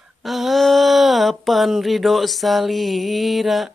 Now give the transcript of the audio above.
Apan ridho salira.